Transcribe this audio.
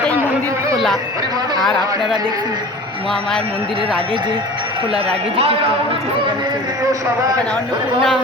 এই মন্দির খোলা। আর আপনারা দেখুন মহামায়ার মন্দিরের আগে যে খোলার আগে যে কীর্তন হয়েছে সেটা হচ্ছে এখানে অন্নপূর্ণা।